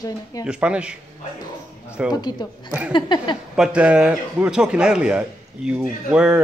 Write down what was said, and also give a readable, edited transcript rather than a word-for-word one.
Yeah. You're Spanish? Still. Poquito. But we were talking earlier, you were